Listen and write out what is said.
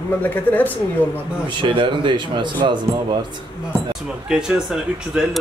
Memleketin hepsinin yol var. Bir şeylerin değişmesi lazım abi artık. Geçen sene 350